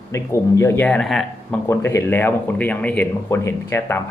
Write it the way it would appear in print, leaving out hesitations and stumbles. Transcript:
ในกลุ่มเยอะแยะนะฮะ บางคนก็เห็นแล้ว บางคนก็ยังไม่เห็น บางคนเห็นแค่ตาม